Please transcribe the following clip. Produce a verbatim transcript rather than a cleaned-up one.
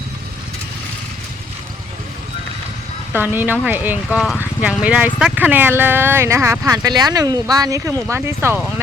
ตอนนี้น้องไผ่เองก็ยังไม่ได้สักคะแนนเลยนะคะ ผ่านไปแล้วหนึ่งหมู่บ้านนี้คือหมู่บ้านที่สอง